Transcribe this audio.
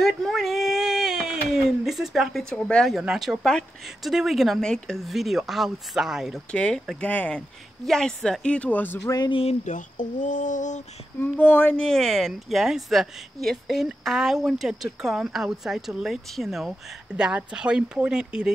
Good morning! This is Perpétue Robert, your naturopath. Today we're gonna make a video outside, okay? Again. Yes, it was raining the whole morning. Yes, yes, and I wanted to come outside to let you know that how important it